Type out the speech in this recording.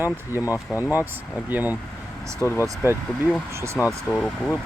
Yamaha NMAX об'ємом 125 кубів 16 року.